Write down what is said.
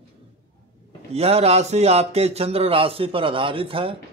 यह राशि आपके चंद्र राशि पर आधारित है।